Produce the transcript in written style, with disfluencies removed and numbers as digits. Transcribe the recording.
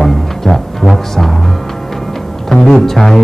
อนจะรักษา ท่านรีบใช้